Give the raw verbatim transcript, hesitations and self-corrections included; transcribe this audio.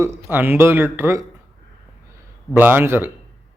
അൻപത് ലിറ്റർ ബ്ലാഞ്ചർ.